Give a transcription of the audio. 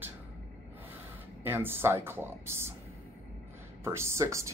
And Cyclops for 16.